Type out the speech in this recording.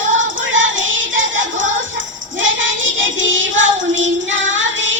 ಜೋಗುಳ ವೇದದ ಘೋಷ, ಜನನಿಗೆ ಜೀವವು ನಿನ್ನಾವೇ.